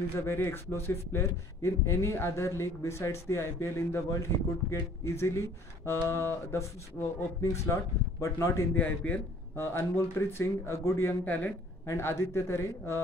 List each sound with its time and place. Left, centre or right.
0.2 s a man's voice: left
8.7 s a man's voice: left
9.6 s a man's voice: left
11.2 s a man's voice: left
11.8 s a man's voice: left